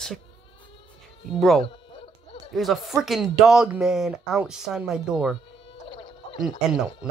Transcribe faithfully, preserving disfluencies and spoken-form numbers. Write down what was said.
Bro, there's a freaking dog man outside my door. And, and no,